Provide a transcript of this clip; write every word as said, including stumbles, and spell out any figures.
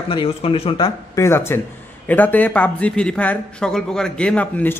আপনার ইউজ কন্ডিশনটা পেয়ে যাচ্ছেন। এটাতে PUBG, free fire সকল প্রকার গেম আপনি।